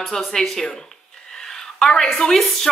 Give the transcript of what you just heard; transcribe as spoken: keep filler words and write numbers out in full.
So stay tuned. All right, so we